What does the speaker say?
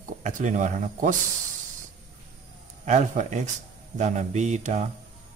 ඇතුළේ ඉන්න වරහන cos alpha x ධන බීටා.